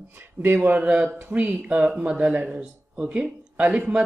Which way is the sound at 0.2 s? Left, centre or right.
Right.